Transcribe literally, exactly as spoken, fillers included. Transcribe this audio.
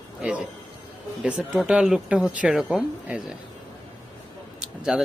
এই যে ড্রেসের টোটাল লুকটা হচ্ছে এরকম। এই যে যাদের।